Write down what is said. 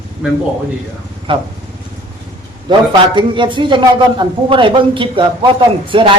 แม่นบ่ออกอีหลีอะ ครับ เดี๋ยวฝากถึง FC จักหน่อยก่อน อันผู้บ่ได้เบิ่งคลิปก็บ่ต้องเสียดาย